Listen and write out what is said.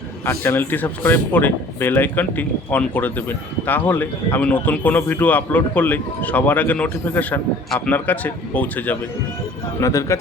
আর চ্যানেলটি সাবস্ক্রাইব করে বেল আইকনটি অন করে দেবেন, তাহলে আমি নতুন কোনো ভিডিও আপলোড করলে সবার আগে নোটিফিকেশান আপনার কাছে পৌঁছে যাবে। আপনাদের কাছে।